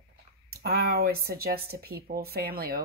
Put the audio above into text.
I always suggest to people, family